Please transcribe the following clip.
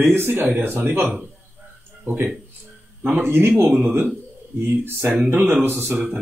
Basic ideas ആണ് ഈ പറഞ്ഞത്. ഓക്കെ, നമ്മൾ ഇനി പോകുന്നത് ഈ സെൻട്രൽ നെർവസ് സിസ്റ്റത്തിൽ.